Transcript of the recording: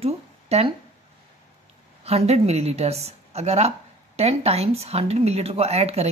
To 10 100 millilitres. अगर आप 10 times 100 millilitre को ऐड करेंगे।